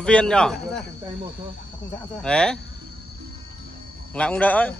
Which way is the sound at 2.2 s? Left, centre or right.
Centre.